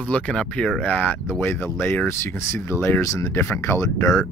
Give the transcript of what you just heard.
Looking up here at the way the layers, you can see the layers in the different colored dirt.